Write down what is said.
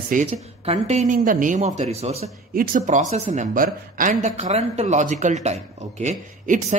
Message containing the name of the resource, its process number and the current logical time. Okay, it